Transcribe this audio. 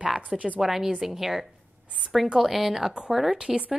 Packs, which is what I'm using here. Sprinkle in a quarter teaspoon